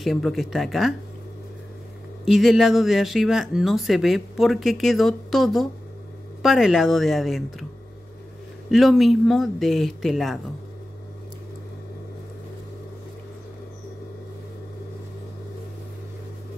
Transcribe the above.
Ejemplo que está acá. Y del lado de arriba no se ve porque quedó todo para el lado de adentro. Lo mismo de este lado.